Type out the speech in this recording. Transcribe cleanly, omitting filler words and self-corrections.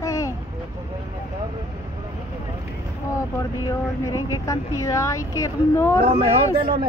Oh, por Dios, miren qué cantidad y qué enorme. Lo mejor de lo mejor.